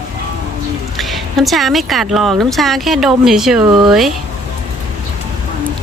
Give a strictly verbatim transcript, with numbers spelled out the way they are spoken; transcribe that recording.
น้ำชาไม่กัดหรอก น้ำชาแค่ดมเฉยๆ